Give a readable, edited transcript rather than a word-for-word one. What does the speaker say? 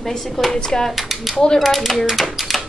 Basically, it's got, you hold it right here.